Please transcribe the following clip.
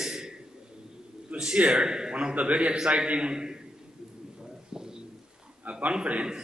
To share one of the very exciting conference.